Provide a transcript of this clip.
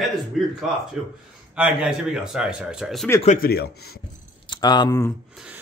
I had this weird cough too. All right, guys, here we go. Sorry. This will be a quick video.